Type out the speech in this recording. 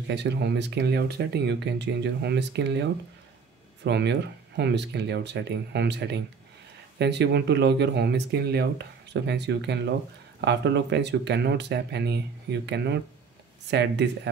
Guys, your home screen layout setting, you can change your home screen layout from your home screen layout setting, home setting. Friends, you want to lock your home screen layout, so friends, you can lock. After lock, friends, you cannot set this app.